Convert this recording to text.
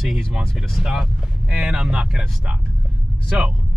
See, he wants me to stop, and I'm not gonna stop. So.